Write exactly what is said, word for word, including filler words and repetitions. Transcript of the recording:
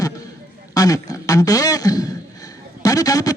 అని. అంటే పని కల్పి.